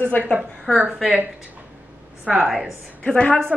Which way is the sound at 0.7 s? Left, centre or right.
Centre.